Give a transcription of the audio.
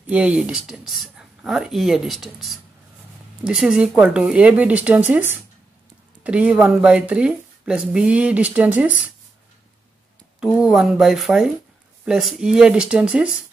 AE distance or EA distance. This is equal to AB distance is 3 1 by 3 plus BE distance is 2 1 by 5 plus EA distance is